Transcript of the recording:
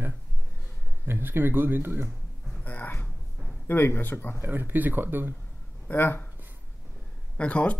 Ja, så skal vi gå ud af vinduet jo. Ja. Jeg ved ikke, hvad så godt. Det er jo så pissekoldt derude. Ja. Man kan også.